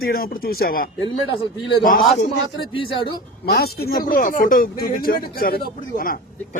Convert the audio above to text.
తీయడం అప్పుడు చూసావా? హెల్మెట్ అసలు తీయలేదు, మాస్క్ మాత్రమే తీశాడు. మాస్క్ ఉన్నప్పుడు ఆ ఫోటో చూపించా హెల్మెట్ ఒకసారి. కట్టేటప్పుడు ఇదిగో. అన్నా.